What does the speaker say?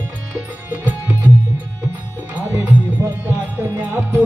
अरे जीभ काटण्या.